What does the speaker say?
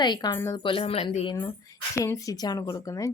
ഈ കാണുന്നത് പോലെ നമ്മൾ എന്ത് ചെയ്യുന്നു, ചെയിൻ സ്റ്റിച്ചാണ് കൊടുക്കുന്നത്.